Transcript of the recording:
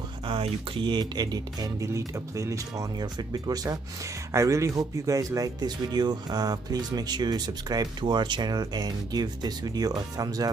You create, edit and delete a playlist on your Fitbit Versa. I really hope you guys like this video. Please make sure you subscribe to our channel and give this video a thumbs up.